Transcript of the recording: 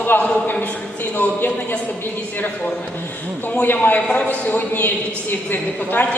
Голова групи міжфракційного об'єднання «Стабільність і реформи». Тому я маю право сьогодні від всіх цих депутатів.